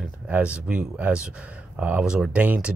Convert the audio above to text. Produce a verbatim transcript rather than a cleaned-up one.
as we as uh, I was ordained to.